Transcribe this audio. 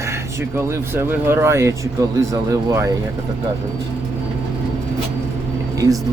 Чи коли все вигорає, чи коли заливає, як то кажуть. Із